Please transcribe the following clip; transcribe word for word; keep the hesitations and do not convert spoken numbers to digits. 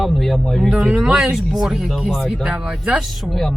Ну я маю йти Ну, не маєш борг якийсь борг якийсь віддавати, да? віддавати. За що? Ну, я